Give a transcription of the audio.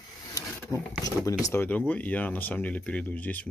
Ну, чтобы не доставать другой, я на самом деле перейду здесь.